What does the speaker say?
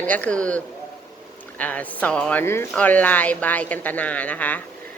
ก็คือ สอนออนไลน์ by กันตนานะคะ